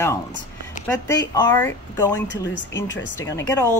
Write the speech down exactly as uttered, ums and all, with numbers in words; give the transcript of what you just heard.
Don't. But they are going to lose interest. They're gonna get old.